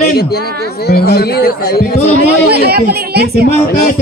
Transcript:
Tiene que ser. De todos modos, el que más está.